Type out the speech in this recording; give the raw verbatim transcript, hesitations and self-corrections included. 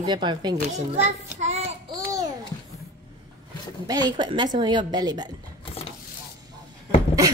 Dip our fingers in there. Betty, quit messing with your belly button.